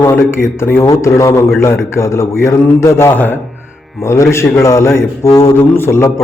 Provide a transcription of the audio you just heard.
பெருமானுக்கு எத்தனையோ திருநாமங்கள்லாம் இருக்கு. அதுல உயர்ந்ததாக மகரிஷிகளால எப்போதும்.